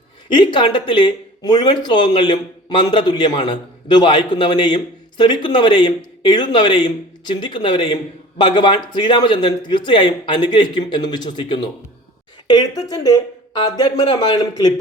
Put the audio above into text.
ഈ കാണ്ഡത്തിലെ മുഴുവൻ ശ്ലോകങ്ങളിലും മന്ത്രതുല്യമാണ്. ഇത് വായിക്കുന്നവനെയും ശ്രവിക്കുന്നവരെയും എഴുതുന്നവരെയും ചിന്തിക്കുന്നവരെയും ഭഗവാൻ ശ്രീരാമചന്ദ്രൻ തീർച്ചയായും അനുഗ്രഹിക്കും എന്നും വിശ്വസിക്കുന്നു. എഴുത്തച്ഛന്റെ ആധ്യാത്മരാമായണം ക്ലിപ്പ്.